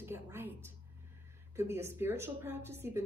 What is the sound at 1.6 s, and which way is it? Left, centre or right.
Speech, centre.